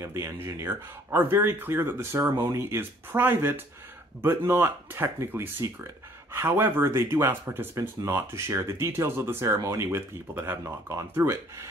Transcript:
Of the Engineer, are very clear that the ceremony is private, but not technically secret. However, they do ask participants not to share the details of the ceremony with people that have not gone through it.